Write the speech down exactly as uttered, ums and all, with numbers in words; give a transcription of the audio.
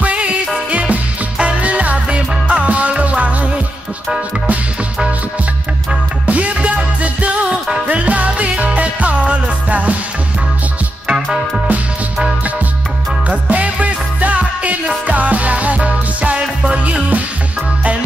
Praise him and love him all the while. You've got to do the loving and all the style. 'Cause every star in the starlight shine for you. And